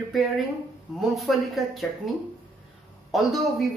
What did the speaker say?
Preparing Mungfali ka chutney. Although we